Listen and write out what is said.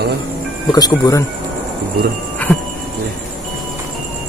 Bekas kuburan. Kuburan. Iya.